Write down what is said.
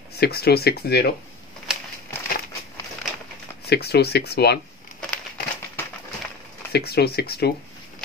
6260, 6261, 6262.